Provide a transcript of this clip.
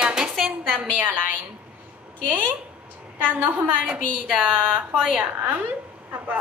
Messen, dann mehr rein. Okay, dann nochmal wieder Feuer an. Aber